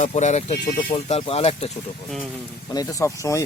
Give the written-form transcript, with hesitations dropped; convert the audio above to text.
তারপরে আর একটা ছোট ফল, তারপর আর একটা ছোট ফল, মানে এটা সব সময়।